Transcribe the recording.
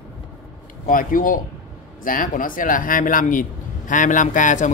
Còi cứu hộ. Giá của nó sẽ là 25.000, 25k cho.